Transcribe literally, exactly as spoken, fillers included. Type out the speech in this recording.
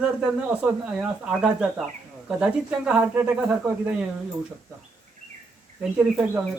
जर तेन्ना असो हें आघात जाता, कदाचीत तांकां हार्ट एटॅका सारको कितें हें येवं शकता, तेंचेर इफेक्ट जावं.